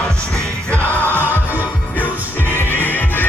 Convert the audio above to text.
Mi wiatru już nigdy.